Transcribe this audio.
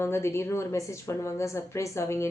திடீர்னு ஒரு மெசேஜ் பண்ணுவாங்க, சர்ப்ரைஸ் ஆவீங்க.